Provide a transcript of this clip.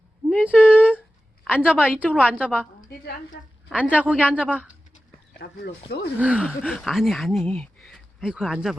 네즈 앉아봐. 이쪽으로 앉아봐. 네즈 앉아. 앉아, 거기 앉아봐. 나 불렀어? 아니, 아니. 아이, 거기 앉아봐.